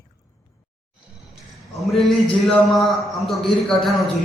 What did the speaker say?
અમરેલી જિલ્લામાં આમ તો ગીર કાંઠાનો જિલ્લો.